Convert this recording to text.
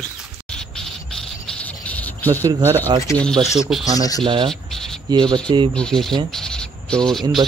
मैं फिर घर आके इन बच्चों को खाना खिलाया। ये बच्चे भूखे थे तो इन।